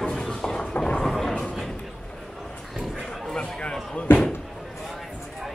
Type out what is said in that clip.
What about the guy in blue?